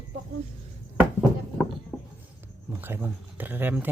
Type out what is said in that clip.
Bang khai bang. Trem.